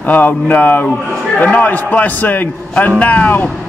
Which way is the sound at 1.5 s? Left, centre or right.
Left.